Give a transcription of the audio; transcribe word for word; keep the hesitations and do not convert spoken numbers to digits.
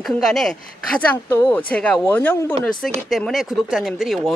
근간에 가장 또 제가 원형분을 쓰기 때문에 구독자님들이 원